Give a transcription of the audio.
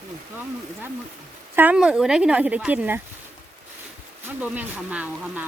โอ้ยสองมื้อสามมื้อ สามมื้อได้พี่น้องสิได้กินนะ มันบ่แม่นขาวเมาขาวเมา